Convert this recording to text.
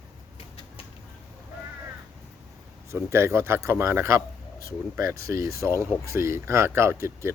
สนใจก็ทักเข้ามานะครับ 0842645977